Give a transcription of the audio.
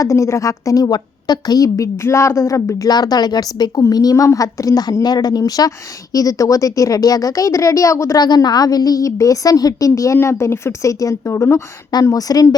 ಅದನ್ನ ಇದ್ರಾಗ ಹಾಕ್ತೇನೆ. ಒಟ್ಟು ಕೈ ಬಿಡ್ಲಾರ್ದಂದ್ರೆ ಬಿಡ್ಲಾರ್ದ ಅಳಗಾಡಿಸ್ಬೇಕು. ಮಿನಿಮಮ್ 10ರಿಂದ 12 ನಿಮಿಷ ಇದು ತೊಗೋತೈತಿ ರೆಡಿ ಆಗಕ್ಕೆ. ಇದು ರೆಡಿ ಆಗೋದ್ರಾಗ ನಾವಿಲ್ಲಿ ಈ ಬೇಸನ್ ಹಿಟ್ಟಿಂದ ಏನು ಬೆನಿಫಿಟ್ಸ್ ಐತಿ ಅಂತ ನೋಡುನು. ನಾನು ಮೊಸರಿನ.